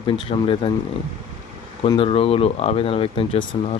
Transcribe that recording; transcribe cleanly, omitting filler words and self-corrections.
కనిపించడం లేదని కొందరు రోగులు ఆవేదన వ్యక్తం చేస్తున్నారు.